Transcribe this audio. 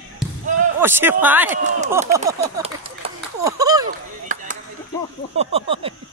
โอ้ชิบหายโอ้ย โอ้ย